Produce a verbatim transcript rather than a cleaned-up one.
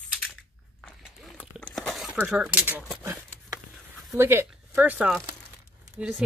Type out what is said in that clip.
For short people. Look at, first off, you just see.